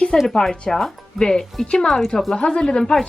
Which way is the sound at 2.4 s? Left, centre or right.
Left.